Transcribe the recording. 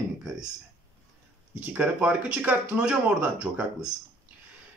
Karesi. İki kare farkı çıkarttın hocam oradan. Çok haklısın.